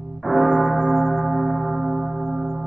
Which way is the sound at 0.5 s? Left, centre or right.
Right.